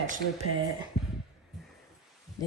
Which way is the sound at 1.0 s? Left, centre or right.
Centre.